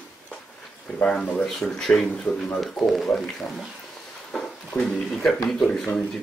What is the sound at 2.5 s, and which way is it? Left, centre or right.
Speech, centre.